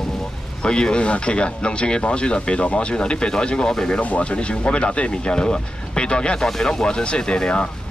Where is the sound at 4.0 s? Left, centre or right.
Left.